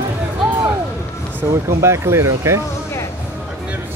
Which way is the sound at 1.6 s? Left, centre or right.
Right.